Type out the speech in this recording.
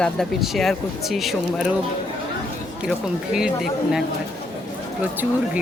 আদ্যাপীঠ share করছি। সোমবারও কীরকম ভিড় দেখুন একবার, প্রচুর ভিড়।